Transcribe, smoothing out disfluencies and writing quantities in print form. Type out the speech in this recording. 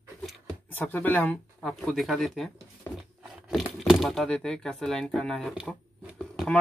सबसे पहले हम आपको दिखा देते हैं, बता देते हैं कैसे लाइन करना है आपको। हमारा।